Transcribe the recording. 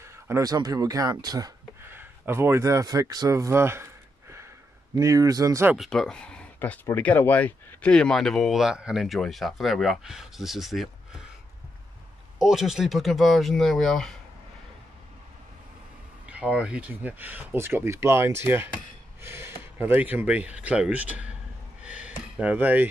I know some people can't avoid their fix of news and soaps, but best to probably get away, clear your mind of all that, and enjoy yourself. There we are. So this is the Autosleeper conversion. There we are. Car heating here. Also got these blinds here. Now they can be closed. Now they